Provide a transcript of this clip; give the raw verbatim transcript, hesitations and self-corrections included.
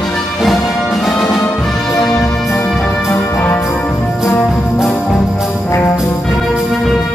(no speech)